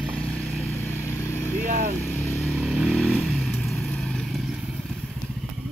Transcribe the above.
Tiang.